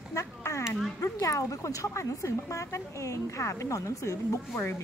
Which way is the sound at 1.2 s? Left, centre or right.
Left.